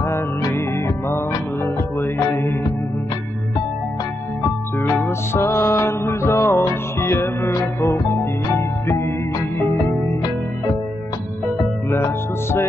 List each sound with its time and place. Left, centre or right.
0.5 s music: left
5.0 s music: left
8.5 s music: left
11.9 s music: left